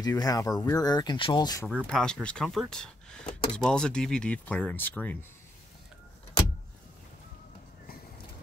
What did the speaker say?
We do have our rear air controls for rear passengers' comfort, as well as a DVD player and screen.